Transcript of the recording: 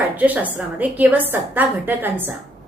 राज्यशास्त्रामध्ये केवळ सत्ता घटकांचा.